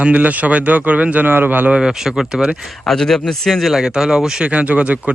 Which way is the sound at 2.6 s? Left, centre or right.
Centre.